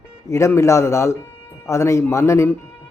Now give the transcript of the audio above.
இடமில்லாததால் அதனை மன்னனின்